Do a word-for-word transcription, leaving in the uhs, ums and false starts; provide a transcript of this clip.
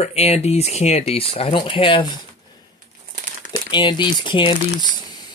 Andes Candies. I don't have the Andes Candies.